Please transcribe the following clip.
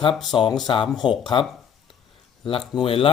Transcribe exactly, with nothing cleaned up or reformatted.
ครับสอง สาม หกครับ หลักหน่วยล่าง